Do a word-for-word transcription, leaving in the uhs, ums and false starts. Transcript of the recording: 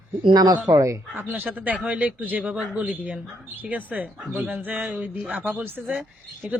নামাজ পড়ে। আপনার সাথে দেখা হইলে একটু যেভাবে হোক বলে দিয়েন, ঠিক আছে? বলবেন যে ওই দি- আপা বলছে যে একটু।